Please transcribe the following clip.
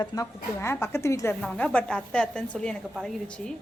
தான் கூப்பிடுவேன். பக்கத்து வீட்டில் இருந்தவங்க, பட் அத்தை அத்தைன்னு சொல்லி எனக்கு பழகிடுச்சு.